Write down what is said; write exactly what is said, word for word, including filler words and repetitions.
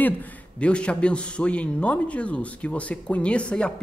Deus te abençoe em nome de Jesus, que você conheça e aplique.